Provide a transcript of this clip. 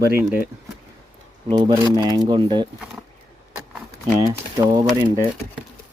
Blueberry ഉണ്ട്, blueberry mango ഉണ്ട്, strawberry ഉണ്ട്.